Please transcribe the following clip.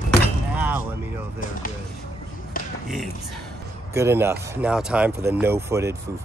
Now let me know if they're good. Jeez. Good enough. Now time for the no-footed Foo.